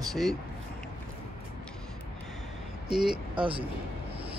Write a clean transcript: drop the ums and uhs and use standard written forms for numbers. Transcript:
Así. Y así.